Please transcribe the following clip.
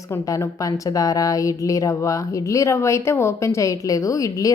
చేసుకుంటాను. పంచదార, ఇడ్లీ రవ్వ. ఇడ్లీ రవ్వ అయితే ఓపెన్ చేయట్లేదు. ఇడ్లీ.